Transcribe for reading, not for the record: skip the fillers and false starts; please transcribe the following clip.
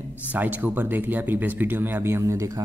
Size के ऊपर देख लिया प्रीवियस वीडियो में, अभी हमने देखा।